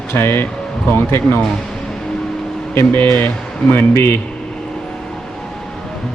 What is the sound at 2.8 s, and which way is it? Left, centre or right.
Speech, left.